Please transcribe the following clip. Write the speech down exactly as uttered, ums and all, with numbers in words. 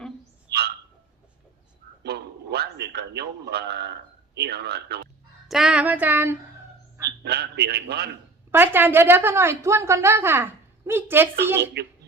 เมื่อวานนี่ก็โยมอ่าอีหยังล่ะ จ้าพระอาจารย์ นะสิให้พร พระอาจารย์เดี๋ยวเดี๋ยวข้าหน่อยทวนก่อนเด้อค่ะ มีเจ็ดสี่